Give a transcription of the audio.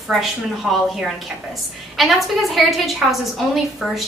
Freshman hall here on campus. And that's because Heritage houses only first